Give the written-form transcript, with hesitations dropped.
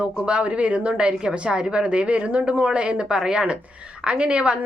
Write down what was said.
നോക്കുമ്പോൾ അവർ വരുന്നുണ്ടായിരിക്കും. അപ്പൊ ശാരി വെറുതെ വരുന്നുണ്ട് മോളെ എന്ന് പറയാണ്. അങ്ങനെ വന്ന.